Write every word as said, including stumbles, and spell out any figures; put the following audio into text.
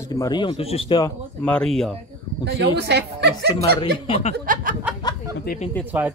Ist die Maria und das ist der Maria. Und Der sie Josef. Ist die Maria. Und ich bin die zweite.